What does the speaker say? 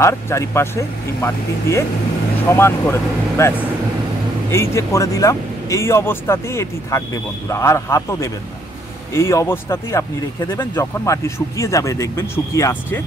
আর চারিপাশে এই মাটিটি দিয়ে সমান করে দেবেন। ব্যাস, এই যে করে দিলাম, এই অবস্থাতেই এটি থাকবে বন্ধুরা, আর হাতও দেবেন না। এই অবস্থাতেই আপনি রেখে দেবেন। যখন মাটি শুকিয়ে যাবে, দেখবেন শুকিয়ে আসছে।